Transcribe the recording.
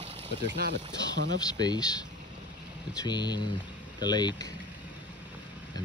But there's not a ton of space between the lake and